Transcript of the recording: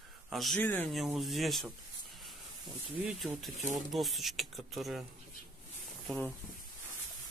А жили они вот здесь вот. Вот видите, вот эти вот досточки, которые.